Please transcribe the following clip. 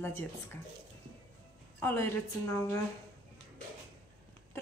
Dla dziecka. Olej rycynowy.